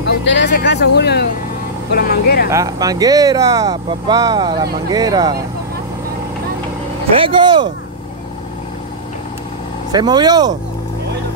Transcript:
¿A usted le hace caso, Julio, con la manguera? La manguera, papá, la manguera. ¡Seco! ¿Se movió?